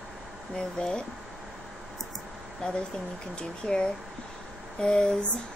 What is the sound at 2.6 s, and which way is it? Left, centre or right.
A woman's voice, centre.